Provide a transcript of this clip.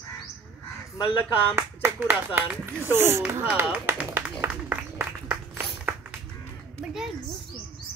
Mallakhamb, Chakrasana, toe up. But they're useless.